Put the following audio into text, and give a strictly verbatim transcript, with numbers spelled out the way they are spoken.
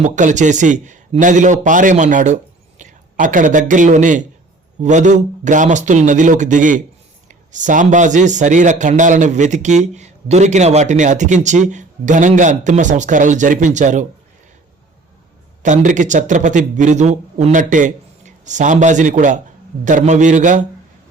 ముక్కలు చేసి నదిలో పారేయమన్నాడు. అక్కడ దగ్గరలోనే వధు గ్రామస్తులు నదిలోకి దిగి సాంబాజీ శరీర ఖండాలను వెతికి దొరికిన వాటిని అతికించి ఘనంగా అంతిమ సంస్కారాలు జరిపించారు. తండ్రికి ఛత్రపతి బిరుదు ఉన్నట్టే సాంబాజీని కూడా ధర్మవీరుగా.